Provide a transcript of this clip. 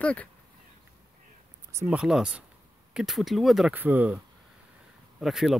هذاك سما خلاص، كي تفوت الواد راك في la.